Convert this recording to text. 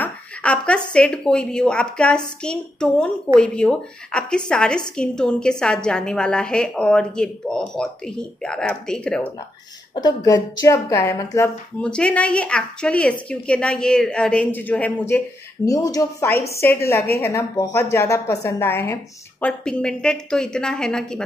आपका सेट कोई भी हो, आपका स्किन टोन कोई भी हो, आपके सारे स्किन टोन के साथ जाने वाला है। और ये बहुत ही प्यारा है, आप देख रहे हो ना, मतलब गजब का है। मतलब मुझे ना ये एक्चुअली SQ के ना ये रेंज जो है मुझे न्यू जो 5 सेट लगे हैं ना बहुत ज़्यादा पसंद आए हैं। और पिगमेंटेड तो इतना है ना कि।